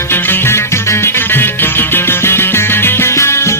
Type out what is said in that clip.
(no speech)